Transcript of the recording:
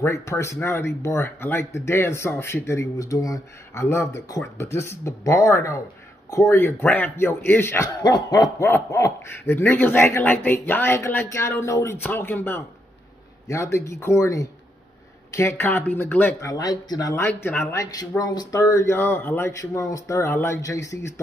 Great personality bar. I like the dance off shit that he was doing. I love the court, but this is the bar though. Choreograph your ish. The niggas acting like y'all acting like y'all don't know what he talking about. Y'all think he corny. Can't copy neglect. I liked it. I liked it. I like Sharon's third, y'all. I like Sharon's third. I like JC's third.